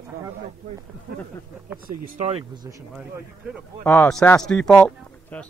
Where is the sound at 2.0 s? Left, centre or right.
Right.